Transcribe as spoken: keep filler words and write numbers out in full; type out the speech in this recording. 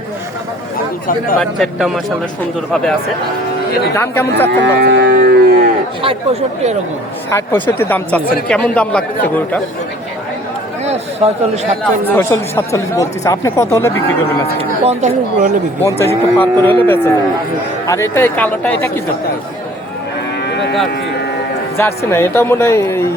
বাচ্চাটা মাশাআল্লাহ সুন্দরভাবে আছে। দাম কেমন চাচ্ছেন বাচ্চাটা? ষাট পঁয়ষট্টি এরকম। ষাট পঁয়ষট্টি দাম চাচ্ছেন। কেমন দাম লাগছে গরুটা? হ্যাঁ, ছয়চল্লিশ সাতচল্লিশ। ছয়চল্লিশ সাতচল্লিশ বলতেছে। আপনি কত হলে বিক্রি করবেন আজকে? পঞ্চাশের উপর হলে বিক্রি। পঞ্চাশ একটু পার করে হলে বেচা যাবে। আর এটা এই কালোটা, এটা কি জাতের? জার্সি না, এটা মনে হয়।